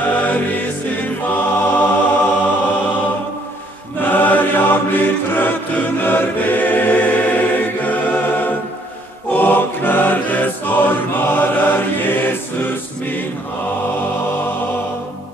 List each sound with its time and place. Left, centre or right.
0.1 s music: left
4.0 s chant: left
9.3 s choir: left